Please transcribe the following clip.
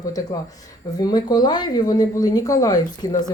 Потекла. В Миколаєві вони були Ніколаївські називалися.